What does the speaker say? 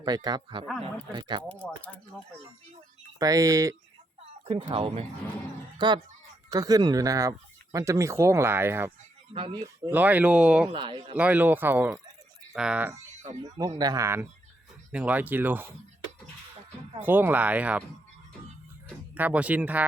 ไปกลับครับ ไปกลับ ไปขึ้นเขาไหม ก็ขึ้นอยู่นะครับ มันจะมีโค้งหลายครับ ทางนี้โค้ง 100 โล โค้งหลายครับ 100 โลเข้า มุกดาหาร 100 กิโล โค้งหลายครับ ถ้าบ่ชินทาง